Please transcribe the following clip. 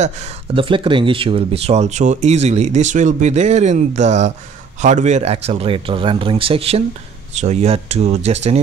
The flickering issue will be solved so easily. This will be there in the hardware accelerator rendering section. So you have to just enable.